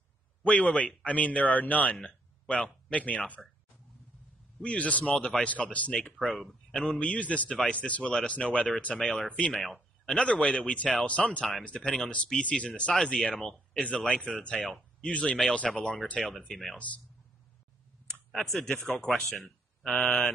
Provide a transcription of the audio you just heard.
Wait, wait, wait. I mean there are none. Well, make me an offer. We use a small device called the snake probe, and when we use this device, this will let us know whether it's a male or a female. Another way that we tell, sometimes, depending on the species and the size of the animal, is the length of the tail. Usually males have a longer tail than females. That's a difficult question.